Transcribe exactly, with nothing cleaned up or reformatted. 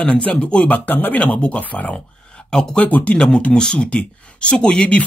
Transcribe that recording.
Nzambe oyo bakangami na maboko ya Pharaon. Akokaki kotinda moto mosusu te. Soki oyebi.